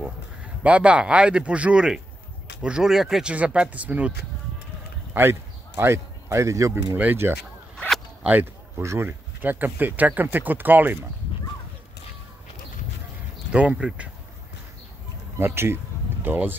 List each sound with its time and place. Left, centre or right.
0.0 s a man's voice: centre
5.1 s speech: right
7.2 s speech: right
8.8 s speech: right
9.4 s speech: right
13.5 s speech: centre
15.3 s speech: right